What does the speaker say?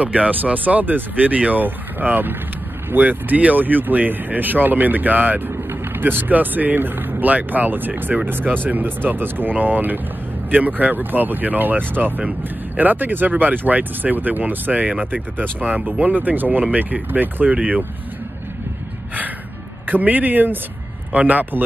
Up, guys? So I saw this video with D.L. Hughley and Charlamagne tha God discussing black politics. They were discussing the stuff that's going on, Democrat, Republican, all that stuff. And I think it's everybody's right to say what they want to say, and I think that that's fine. But one of the things I want to make clear to you, comedians are not political.